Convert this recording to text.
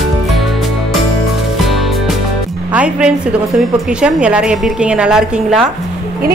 Hi friends, இது உங்கள் சுமி பொக்கிஷம். எல்லாரும் எப்படி இருக்கீங்க? நல்லா இருக்கீங்களா?